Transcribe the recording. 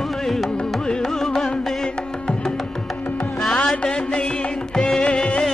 வந்து நாதனை.